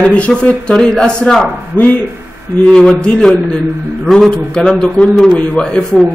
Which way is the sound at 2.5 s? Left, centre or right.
Centre.